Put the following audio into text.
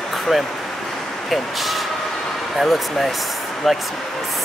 Crimp pinch. That looks nice. Like.